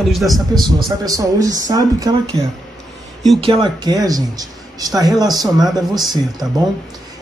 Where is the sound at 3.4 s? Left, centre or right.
Right.